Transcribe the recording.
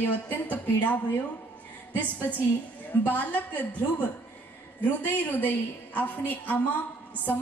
अत्यन्त पीडा भयो। त्यसपछि बालक ध्रुव रुँदै रुँदै आफ्नी आमा।